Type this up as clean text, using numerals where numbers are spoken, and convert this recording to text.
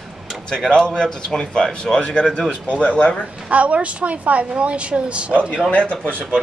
We'll take it all the way up to 25. So all you got to do is pull that lever. Where's 25? It only shows. Well, you don't have to push a button.